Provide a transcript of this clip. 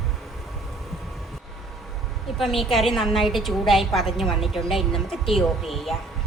ഇപ്പം ഈ കറി നന്നായിട്ട് ചൂടായി പതഞ്ഞ് വന്നിട്ടുണ്ട്. ഇനി നമുക്ക് തീ ഓഫ് ചെയ്യാം.